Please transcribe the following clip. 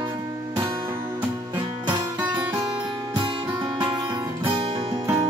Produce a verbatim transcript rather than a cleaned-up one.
(no speech)